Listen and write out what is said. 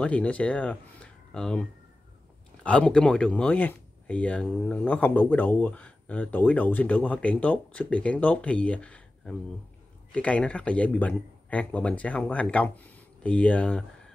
Thì nó sẽ ở một cái môi trường mới ha, thì nó không đủ cái độ tuổi, độ sinh trưởng và phát triển tốt, sức đề kháng tốt thì cái cây nó rất là dễ bị bệnh ha, và mình sẽ không có thành công. Thì.